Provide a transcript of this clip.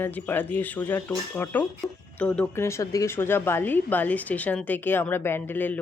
পাড়া দিয়ে সোজা অটো। তো দক্ষিণেশ্বর দিকে সোজা বালি, বালি স্টেশন থেকে আমরা ব্যান্ডেলের।